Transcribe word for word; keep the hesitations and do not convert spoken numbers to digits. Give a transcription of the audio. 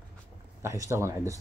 راح يشتغلون على.